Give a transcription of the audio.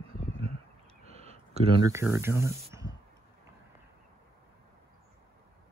Good undercarriage on it.